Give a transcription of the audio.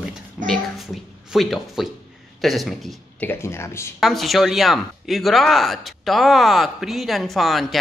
Beg, fuj. Fuj to, fuj. To je za smeti, tega ti ne rabiš. Kam si šel, Liam? Igrat! Tak, priden fant.